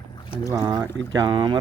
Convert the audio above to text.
അത് ഈ ക്യാമറ.